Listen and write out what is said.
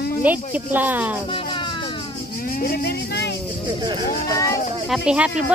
Leche flan. Happy, happy.